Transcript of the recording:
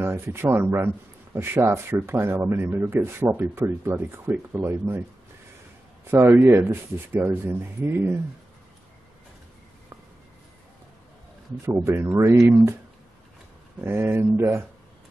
If you try and run a shaft through plain aluminium, it'll get sloppy pretty bloody quick, believe me. So yeah, this just goes in here. It's all been reamed, and